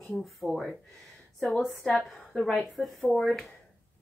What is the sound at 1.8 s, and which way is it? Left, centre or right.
Speech, centre.